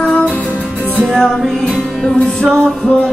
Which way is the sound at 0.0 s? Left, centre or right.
Left.